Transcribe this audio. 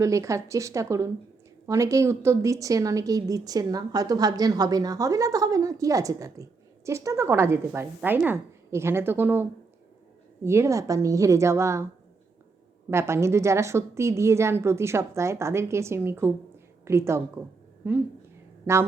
লেখার চেষ্টা করুন। অনেকেই উত্তর দিচ্ছেন, অনেকেই দিচ্ছেন না, হয়তো ভাবছেন হবে না, হবে না তো হবে না, কী আছে তাতে, চেষ্টা তো করা যেতে পারে, তাই না? এখানে তো কোনো ইয়ের ব্যাপার নেই, হেরে যাওয়া ব্যাপার। কিন্তু যারা সত্যি দিয়ে যান প্রতি সপ্তাহে, তাদেরকে আমি খুব কৃতজ্ঞ। নাম।